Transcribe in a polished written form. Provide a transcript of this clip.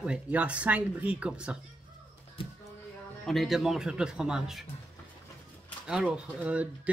Ouais, il y a 5 bries comme ça. On est des mangeurs de fromage. Alors,